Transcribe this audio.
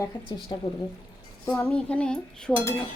দেখার চেষ্টা করবে। তো আমি এখানে সোয়াবিনের।